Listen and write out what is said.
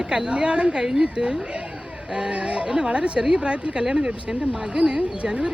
കല്യാണം കഴിഞ്ഞിട്ട് എന്നെ വളരെ ചെറിയ പ്രായത്തിൽ കല്യാണം കഴിപ്പിച്ചു. എന്റെ മകന് ജനുവരി.